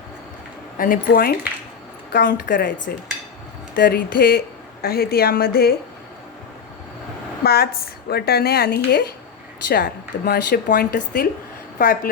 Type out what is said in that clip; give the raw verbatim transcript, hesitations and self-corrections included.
आणि point count करायचे. तर इथे आहेत यामध्ये पाच वटाणे आणि हे चार. तर मग असे पॉईंट असतील फाय प्लस.